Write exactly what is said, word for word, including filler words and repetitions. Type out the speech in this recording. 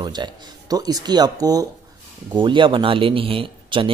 हो जाए। तो इसकी आपको गोलियां बना लेनी है चने।